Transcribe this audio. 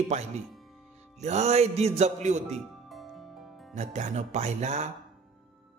पाहिली, लय दिस जपली होती न त्यानं पाहिला.